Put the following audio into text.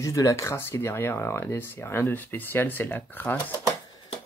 Juste de la crasse qui est derrière. Alors regardez, c'est rien de spécial, c'est de la crasse.